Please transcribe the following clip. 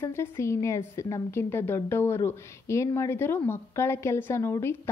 ಅಂದರೆ ಸೀನಿಯರ್ಸ್, ನಮಗಿಂತ ದೊಡ್ಡವರು ಏನು ಮಾಡಿದರು? ಮಕ್ಕಳ ಕೆಲಸ ನೋಡಿ.